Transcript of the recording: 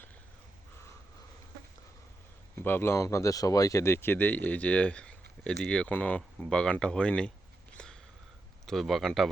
ভাবলাম আপনাদের সবাইকে দেখিয়ে দেই। এই যে এদিকে কোনো বাগানটা হয়নি, তো বাগানটা।